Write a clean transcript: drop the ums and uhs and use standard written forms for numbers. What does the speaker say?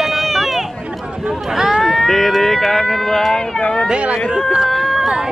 Dede kangen banget sama Dede. Lagi.